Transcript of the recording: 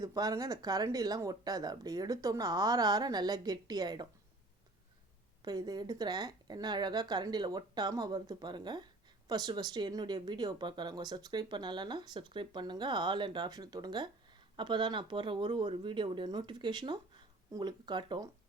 இது பாருங்கள், இந்த கரண்டிலாம் ஒட்டாது. அப்படி எடுத்தோம்னா ஆற ஆற நல்லா கெட்டி ஆகிடும். இப்போ இதை எடுக்கிறேன். என்ன அழகாக கரண்டியில் ஒட்டாமல் வருது பாருங்கள். ஃபஸ்ட்டு என்னுடைய வீடியோ பார்க்குறவங்க சப்ஸ்கிரைப் பண்ணலைன்னா சப்ஸ்கிரைப் பண்ணுங்கள். ஆல் என்ற ஆப்ஷன் தொடுங்க. அப்போ தான் நான் போடுற ஒரு ஒரு வீடியோவுடைய நோட்டிஃபிகேஷனும் உங்களுக்கு காட்டும்.